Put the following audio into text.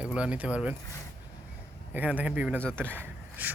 এগুলো নিতে পারবেন। এখানে দেখেন বিভিন্ন জাতের।